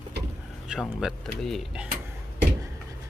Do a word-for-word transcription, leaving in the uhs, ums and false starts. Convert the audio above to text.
ช่องแบตเตอรี่